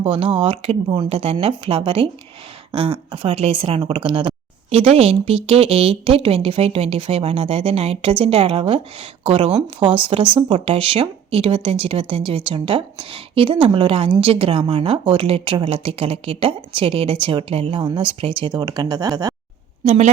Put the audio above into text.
പോകുന്ന orchid wound തന്നെ flowering ഫെർട്ടിലൈസറാണ് കൊടുക്കുന്നത്. ഇത് NPK 8-25-25 ആണ്. അതായത് നൈട്രജന്റെ അളവ് കുറവും ഫോസ്ഫറസും പൊട്ടാഷ്യം 25 25 വെച്ചുണ്ട്. ഇത് നമ്മളൊരു 5 ഗ്രാമാണ് 1 ലിറ്റർ വെള്ളത്തിൽ കലക്കിയിട്ട് ചെടിയുടെ ചുവട്ടിലെല്ലാം ഒന്ന് സ്പ്രേ ചെയ്ത് കൊടുക്കേണ്ടത്. നമ്മൾ.